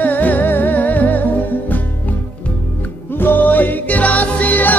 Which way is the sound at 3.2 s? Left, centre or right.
Left.